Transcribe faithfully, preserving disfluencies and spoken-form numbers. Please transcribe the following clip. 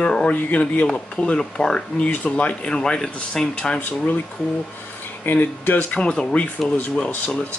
Or you're gonna be able to pull it apart and use the light and write at the same time. So really cool. And it does come with a refill as well. So let's